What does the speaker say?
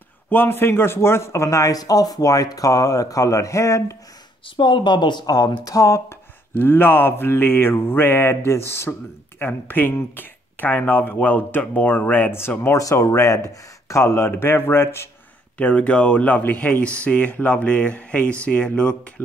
One finger's worth of a nice off-white colored head, small bubbles on top, lovely red and pink kind of, well, more red, so more so red colored beverage. There we go, lovely hazy look.